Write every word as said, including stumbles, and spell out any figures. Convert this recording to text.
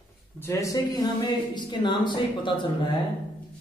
जैसे कि हमें इसके नाम से ही पता चल रहा है।